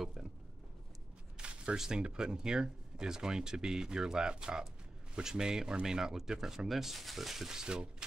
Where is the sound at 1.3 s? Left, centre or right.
Centre.